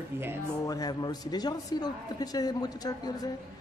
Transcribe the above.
Hats. Lord have mercy. Did y'all see the picture of him with the turkey on his head?